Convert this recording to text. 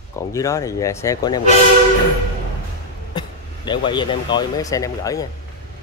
Còn dưới đó thì xe của anh em gửi. Để quay cho anh em coi mấy xe anh em gửi nha.